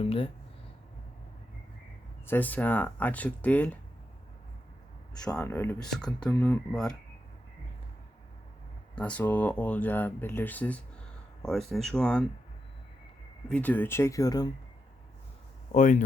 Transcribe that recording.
Şimdi ses açık değil. Şu an öyle bir sıkıntım var. Nasıl olacağı belirsiz. O yüzden şu an videoyu çekiyorum. Oyunu.